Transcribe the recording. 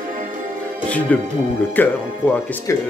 Je suis debout, le cœur en croix, qu'est-ce que